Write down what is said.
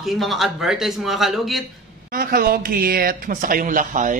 Aking mga advertise, mga kalugit. Mga kalugit, kumusta kayong lahat?